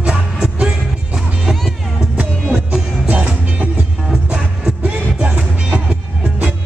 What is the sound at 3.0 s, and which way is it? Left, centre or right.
Music, right.